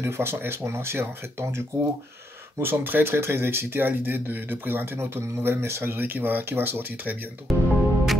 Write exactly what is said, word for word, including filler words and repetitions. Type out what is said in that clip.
De façon exponentielle en fait. Donc du coup, nous sommes très très très excités à l'idée de, de présenter notre nouvelle messagerie qui va, qui va sortir très bientôt.